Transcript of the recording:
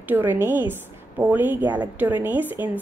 പോളിഗാലക്ടുറനേസ്.